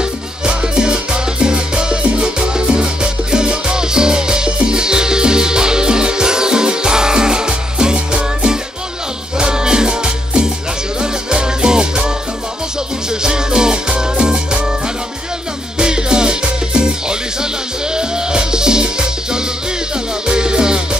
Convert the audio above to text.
Fania, Fania, Fania, Fania. Y el famoso. Llegó la Barbie, la Ciudad de México, la famosa Dulcecito, para Miguel Nambiga, Oli San Andrés, Cholulita la Bella.